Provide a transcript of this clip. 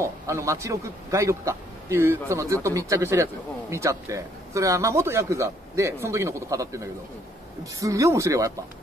街録、外録かっていう、そのずっと密着してるやつ見ちゃって、それはまあ元ヤクザで、その時のこと語ってんだけど、すんげえ面白いわ、やっぱ。